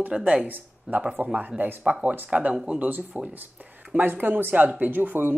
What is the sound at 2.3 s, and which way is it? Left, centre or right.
Speech, right.